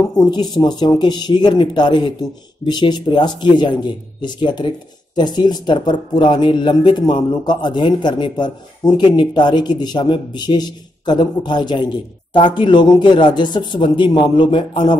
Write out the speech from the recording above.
उनकी समस्याओं के शीघ्र निपटारे हेतु विशेष प्रयास किए जाएंगे। इसके अतिरिक्त तहसील स्तर पर पुराने लंबित मामलों का अध्ययन करने पर उनके निपटारे की दिशा में विशेष कदम उठाए जाएंगे, ताकि लोगों के राजस्व संबंधी मामलों में।